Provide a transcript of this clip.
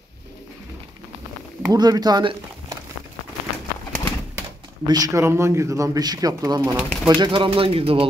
Burada bir tane beşik aramdan girdi lan. Beşik yaptı lan bana. Bacak aramdan girdi vallahi.